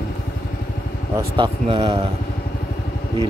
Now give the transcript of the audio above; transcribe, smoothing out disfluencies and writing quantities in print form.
Stock na.